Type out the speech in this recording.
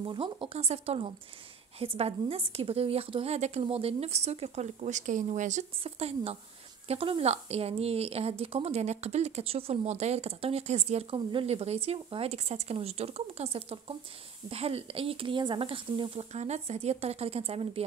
لهم وكنصيفطوا لهم، حيت بعض الناس كيبغيو ياخذوا هذاك الموديل نفسه، كيقول لك واش كاين واجد صيفطيه لنا، كنقول لهم لا، يعني هاد commande يعني قبل كتشوفوا الموديل كتعطوني قياس ديالكم اللون اللي بغيتي، وهذيك الساعة كنوجدوا لكم وكنصيفطوا لكم بحال اي client زعما كنخدم لهم في القناة. هذه هي الطريقة اللي كنتعامل بها.